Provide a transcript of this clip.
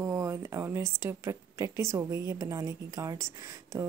Almost practice हो गई है बनाने की कार्ड्स। तो।